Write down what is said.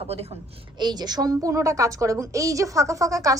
দেখুন এই যে সম্পূর্ণটা কাজ করে এবং এই যে ফাঁকা ফাঁকা কাজ।